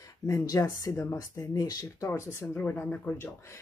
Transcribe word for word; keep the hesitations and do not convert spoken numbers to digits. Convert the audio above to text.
Mëngjes, sidomos te ne shqiptarë, se se ndrojna me kurgjo.